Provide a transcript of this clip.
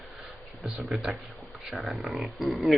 Żeby sobie taki kupić, ale no nie.